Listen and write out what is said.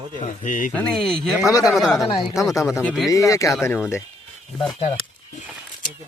हे नाही, हे थांबा थांबा थांबा थांबा थांबा थांबा थांबा, तुम्ही एका हाताने होऊ दे. बरं, करा.